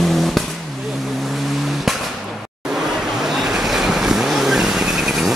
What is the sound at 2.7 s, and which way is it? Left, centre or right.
Vehicle, centre.